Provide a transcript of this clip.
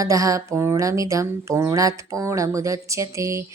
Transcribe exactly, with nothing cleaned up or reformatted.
પૂર્ણમિદં પૂર્ણાત પૂર્ણમુદચ્યતે.